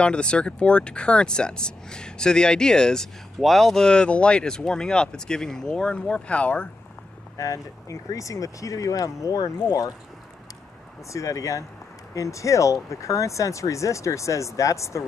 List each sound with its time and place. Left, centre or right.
0.0 s speech: centre
7.3 s speech: left
11.1 s speech: left